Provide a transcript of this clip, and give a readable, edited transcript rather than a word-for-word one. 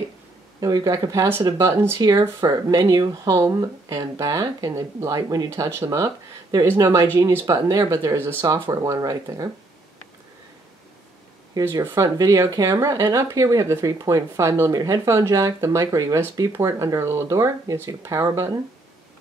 Now we've got capacitive buttons here for menu, home, and back, and they light when you touch them up. There is no MyGenius button there, but there is a software one right there. Here's your front video camera, and up here we have the 3.5mm headphone jack, the micro USB port under a little door. Here's your power button.